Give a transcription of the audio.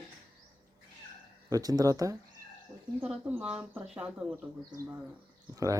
వచ్చిన తర్వాత? వచ్చిన తర్వాత మా ప్రశాంతంగా ఉంటాం కొంచెం బాగా.